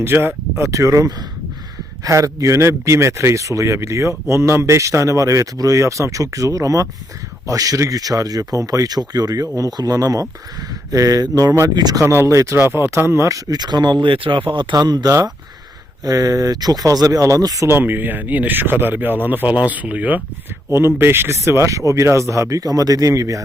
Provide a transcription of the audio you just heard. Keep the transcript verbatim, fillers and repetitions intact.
Atıyorum her yöne bir metreyi sulayabiliyor. Ondan beş tane var. Evet, burayı yapsam çok güzel olur ama aşırı güç harcıyor. Pompayı çok yoruyor. Onu kullanamam. Ee, normal üç kanallı etrafa atan var. üç kanallı etrafa atan da e, çok fazla bir alanı sulamıyor. Yani yine şu kadar bir alanı falan suluyor. Onun beşlisi var. O biraz daha büyük ama dediğim gibi yani.